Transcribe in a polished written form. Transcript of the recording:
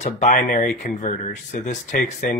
To binary converters. So this takes a